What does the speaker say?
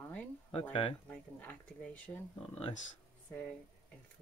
Okay. Like an activation. Oh, nice. So if